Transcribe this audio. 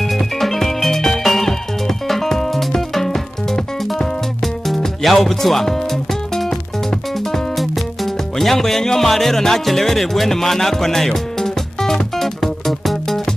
Yawo butswa. Onyango yanywa malero nachelewere ebweni mana akonayo.